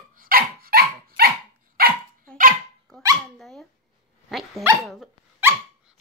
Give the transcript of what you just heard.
はい、ご飯だよ。はい、大丈夫。